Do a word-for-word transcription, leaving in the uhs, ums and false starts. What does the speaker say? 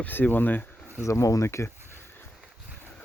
Всі вони замовники.